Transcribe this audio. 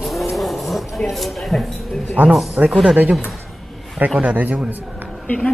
レコーダー大丈夫？レコーダー大丈夫です。